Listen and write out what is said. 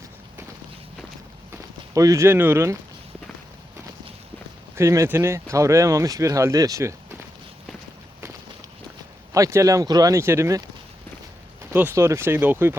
O yüce nurun kıymetini kavrayamamış bir halde yaşıyor. Hak kelam Kur'an-ı Kerim'i dosdoğru bir şekilde okuyup